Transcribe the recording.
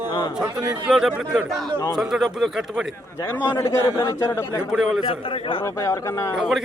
సొంత ఇంట్లో డబ్బులు ఇస్తున్నాడు, సొంత డబ్బుతో కట్టుబడి. జగన్మోహన్ రెడ్డి గారు ఎప్పుడైనా ఇచ్చారా డబ్బులు? ఎప్పుడు ఇవ్వలేదు సార్. ఒక రూపాయి ఎవరికన్నా? ఎవరికి.